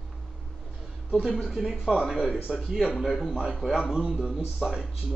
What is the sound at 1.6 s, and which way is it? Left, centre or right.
Speech, centre.